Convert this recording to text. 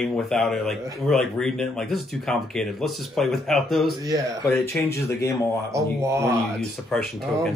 Without it, like we're like reading it, like this is too complicated. Let's just play without those. Yeah. But it changes the game a lot when you use suppression tokens.